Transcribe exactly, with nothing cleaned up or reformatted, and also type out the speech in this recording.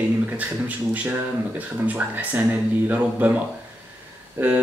يعني ما كتخدمش الوشام، ما كتخدمش واحد الحسانه اللي لربما.